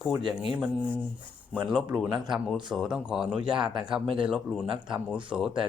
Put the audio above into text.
พูดอย่างนี้มัน เหมือนลบหลู่นักธรรมอาวุโสต้องขออนุญาตนะครับ ไม่ได้ลบหลู่นักธรรมอาวุโสแต่